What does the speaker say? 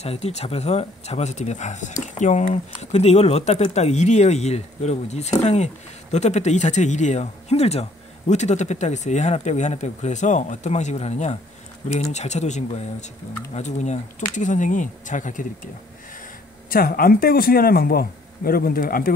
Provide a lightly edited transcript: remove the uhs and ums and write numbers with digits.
자, 잡아서 띱니다. 잡아서 이렇게 띠용. 근데 이걸 넣었다 뺐다 일이에요, 일. 여러분, 이 세상에 넣었다 뺐다 이 자체가 일이에요. 힘들죠? 어떻게 넣었다 뺐다 하겠어요? 얘 하나 빼고 얘 하나 빼고. 그래서 어떤 방식으로 하느냐? 우리 형님 잘 찾아오신 거예요, 지금. 아주 그냥 쪽지기 선생이 잘 가르쳐 드릴게요. 자, 안 빼고 수리하는 방법. 여러분들 안 빼고.